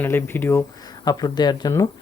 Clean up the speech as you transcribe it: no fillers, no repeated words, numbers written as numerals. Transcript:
চ্যানেলে video upload দেওয়ার জন্য।